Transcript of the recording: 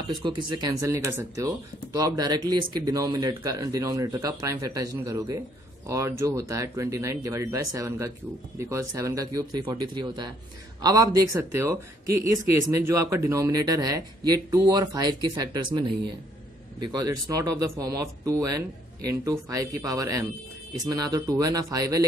आप इसको किसी से कैंसिल नहीं कर सकते हो, तो आप डायरेक्टली इसके डिनोमिनेटर का प्राइम फैक्टराइजेशन करोगे और जो होता है 29 डिवाइडेड बाय 7 का क्यूब, because 7 का क्यूब 343 होता है। अब आप देख सकते हो कि इस केस में जो आपका डिनोमिनेटर है ये 2 और 5 के फैक्टर्स में नहीं है, because it's not of the form of 2n into 5 की पावर m। इसमें ना तो 2 है ना 5 है।